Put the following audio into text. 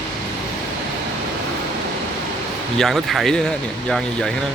มียางรถไถด้วยนะเนี่ยยางใหญ่ๆข้างหน้า